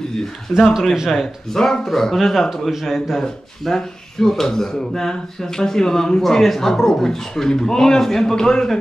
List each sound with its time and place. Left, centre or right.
0.5 s speech: centre